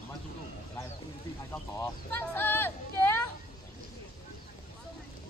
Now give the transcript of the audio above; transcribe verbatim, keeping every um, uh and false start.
慢速度，来，自己拍照走哦。放手，给啊！